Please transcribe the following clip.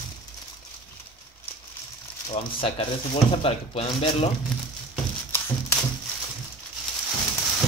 Lo vamos a sacar de su bolsa para que puedan verlo.